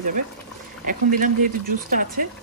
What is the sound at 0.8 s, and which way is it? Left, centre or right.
Speech, right.